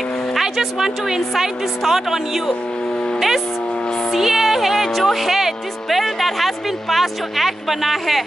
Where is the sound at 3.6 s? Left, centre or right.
Centre.